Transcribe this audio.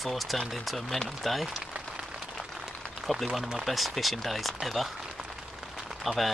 Four's turned into a mental day. Probably one of my best fishing days ever. I've had